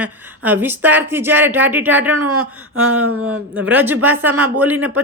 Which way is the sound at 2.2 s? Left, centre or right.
Right.